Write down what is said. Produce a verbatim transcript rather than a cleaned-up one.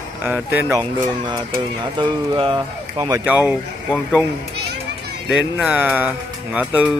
À, trên đoạn đường từ ngã tư Phan Bội Châu, Quang Trung đến ngã tư.